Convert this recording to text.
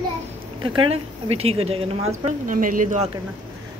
ककड़ है, अभी ठीक हो जाएगा। नमाज पढ़ो ना, मेरे लिए दुआ करना।